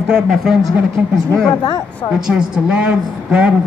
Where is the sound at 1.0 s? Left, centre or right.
Centre.